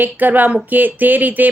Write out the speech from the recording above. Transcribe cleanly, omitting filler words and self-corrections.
Back કરવા મૂકીએ તે રીતે.